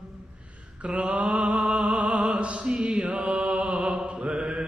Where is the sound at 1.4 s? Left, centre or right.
Right.